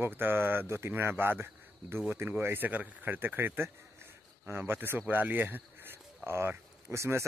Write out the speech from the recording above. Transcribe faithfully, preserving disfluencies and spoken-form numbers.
तो दो तीन महीना बाद दो गो तीन गो ऐसे करके खरीदते खरीदते बत्तीस को पूरा लिए हैं। और उसमें से।